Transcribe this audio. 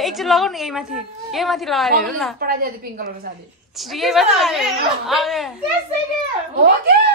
एकचोटि लगाउनु यही माथि, यही माथि लगाएर हेर्नु न। पठाइदियो पिङ्क कलरको साडी। यही माथि लगाएर हेर्नु न। हो।